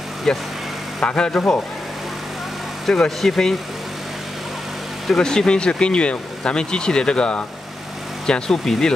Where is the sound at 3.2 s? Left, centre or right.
Centre.